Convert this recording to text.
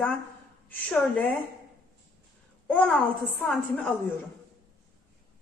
Şöyle 16 santimi alıyorum.